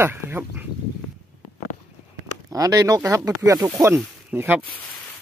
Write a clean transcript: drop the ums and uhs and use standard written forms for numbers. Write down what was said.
ครับ ได้นกนะครับเพื่อนๆทุกคนนี่ครับ